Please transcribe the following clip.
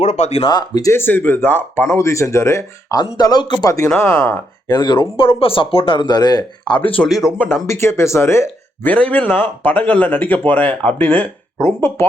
கூட பார்த்தீங்கன்னா விஜய் சேதுபதி தான் பண உதவி செஞ்சார். அந்த அளவுக்கு பார்த்தீங்கன்னா எனக்கு ரொம்ப ரொம்ப சப்போர்ட்டாக இருந்தார் அப்படின்னு சொல்லி ரொம்ப நம்பிக்கையாக பேசினார். விரைவில் நான் படங்களில் நடிக்க போகிறேன் அப்படின்னு ரொம்ப.